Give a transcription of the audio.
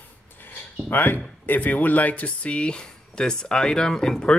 All right, if you would like to see this item in person,